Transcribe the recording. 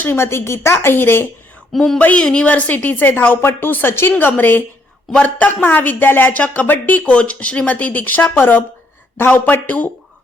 श्रीमती गीता अहिरे, मुंबई युनिव्हर्सिटीचे धावपटू सचिन गमरे, वर्तक महाविद्यालयाच्या कबड्डी कोच श्रीमती दीक्षा परब, धावपटू.